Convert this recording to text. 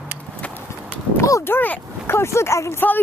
Oh, darn it! Coach, look, I can probably